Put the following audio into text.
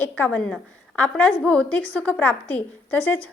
51. आपणास भौतिक सुखप्राप्ती तसेच.